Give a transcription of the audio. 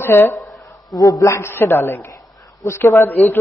है वो ब्लैक से डालेंगे। उसके बाद 1।